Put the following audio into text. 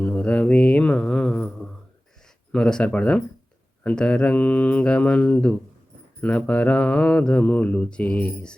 నురవేమా. మరోసారి పాడదాం. అంతరంగమందు నపరాధములు చేసి.